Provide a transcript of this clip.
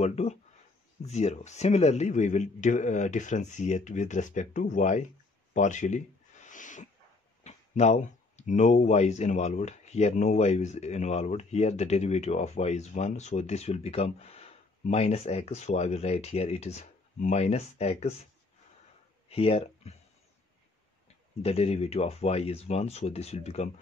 To 0. Similarly, we will differentiate with respect to y partially. Now no y is involved here, no y is involved here. The derivative of y is 1, so this will become minus x. So I will write here it is minus x. Here the derivative of y is 1, so this will become